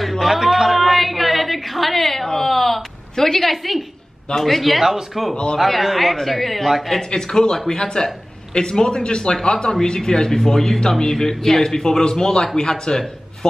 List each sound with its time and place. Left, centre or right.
0.2 s a sound: centre
4.4 s a woman's voice: centre
4.8 s speech: centre
5.3 s speech: left
5.6 s a woman's voice: centre
7.0 s speech: centre